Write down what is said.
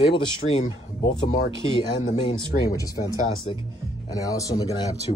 Able to stream both the marquee and the main screen, which is fantastic. And I also am gonna have two